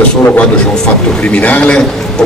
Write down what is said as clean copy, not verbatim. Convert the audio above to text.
Solo quando c'è un fatto criminale.